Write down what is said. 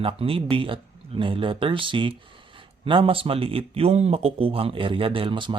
Ni B at ni letter C na mas maliit yung makukuhang area dahil mas